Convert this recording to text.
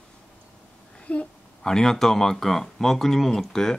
ありがとう、マー君。マー君にも持って。